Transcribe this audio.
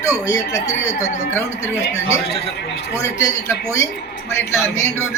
ఇట్లా తిరిగి ఒక రౌండ్ తిరిగి వస్తుందండి. పోలీస్ స్టేషన్ ఇట్లా పోయి మరి ఇట్లా మెయిన్ రోడ్.